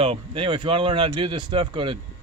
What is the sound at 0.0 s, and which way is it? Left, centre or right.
Speech, centre.